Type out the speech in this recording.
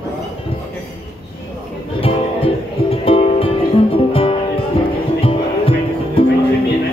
(no speech)